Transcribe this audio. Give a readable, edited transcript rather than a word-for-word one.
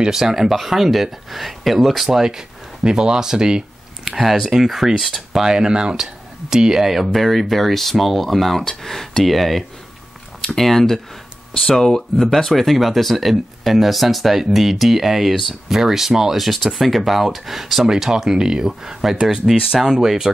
Of sound, and behind it, it looks like the velocity has increased by an amount dA, a very, very small amount dA. And so the best way to think about this in the sense that the dA is very small is just to think about somebody talking to you, right? These sound waves are